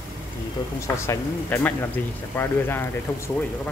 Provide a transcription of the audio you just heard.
Thì tôi không so sánh cái mạnh làm gì, chẳng qua đưa ra cái thông số để cho các bác.